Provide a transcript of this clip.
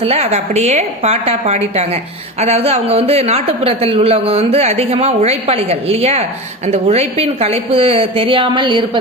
அதை அப்படியே பாட்டாக பாடிட்டாங்க. அதாவது அவங்க வந்து நாட்டுப்புறத்தில் உள்ளவங்க வந்து அதிகமாக உழைப்பாளிகள் இல்லையா? அந்த உழைப்பின் களைப்பு தெரியாமல் இருப்ப.